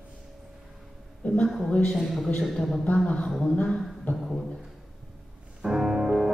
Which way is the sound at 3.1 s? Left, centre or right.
Left.